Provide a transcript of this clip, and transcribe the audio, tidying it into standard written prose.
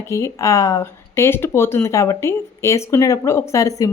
ఆ టేస్ట్ పోతుంది కాబట్టి వేసుకునేటప్పుడు ఒకసారి.